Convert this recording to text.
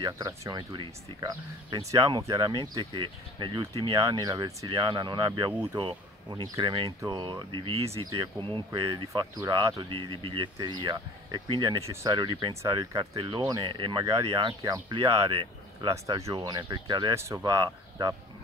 Attrazione turistica. Pensiamo chiaramente che negli ultimi anni la Versiliana non abbia avuto un incremento di visite e comunque di fatturato, di biglietteria, e quindi è necessario ripensare il cartellone e magari anche ampliare la stagione, perché adesso va da